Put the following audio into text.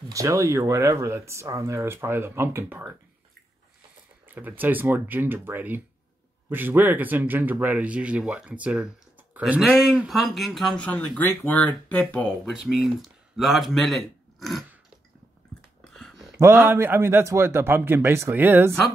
Jelly or whatever that's on there is probably the pumpkin part. If it tastes more gingerbready, which is weird because then gingerbread is usually what considered Christmas. The name pumpkin comes from the Greek word pipo, which means large melon. Well, I mean that's what the pumpkin basically is.